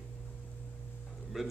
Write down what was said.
Mid.